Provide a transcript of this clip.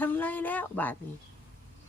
ทำไรแล้วบาดนี้